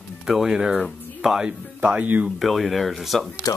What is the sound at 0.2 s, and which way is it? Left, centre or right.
Speech, centre.